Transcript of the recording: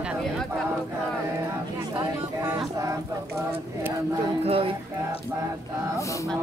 ចុងឃើញ។